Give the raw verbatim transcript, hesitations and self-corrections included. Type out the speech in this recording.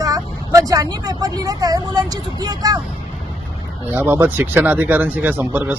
का? मग ज्यांनी पेपर लिहिले त्या मुलांची चुकी आहे का? याबाबत शिक्षण अधिकाऱ्यांशी काय संपर्क?